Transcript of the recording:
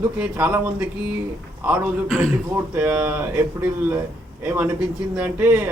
అందుకే చాలామందికి ఆ రోజు 24th April ఏమనిపించిందంటే,